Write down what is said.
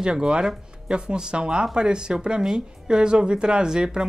Agora e a função apareceu para mim e eu resolvi trazer para